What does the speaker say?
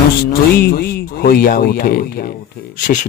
হইয়া ওঠে।